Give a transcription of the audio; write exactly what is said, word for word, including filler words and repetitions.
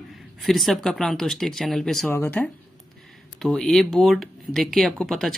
फिर से आपका प्रांतोष टेक चैनल पे स्वागत है। तो ये बोर्ड देख के आपको पता।